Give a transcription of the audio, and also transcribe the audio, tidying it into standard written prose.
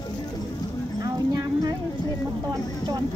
ឲ្យញ៉ាំហើយឆ្លៀតមកតន់ជន់។